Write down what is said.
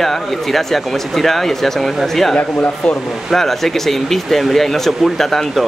Y Yetzirah sea como es Yetzirah y Yetzirah sea como es Asiá. Le da como la forma. Claro, hacer que se inviste en Briah y no se oculta tanto.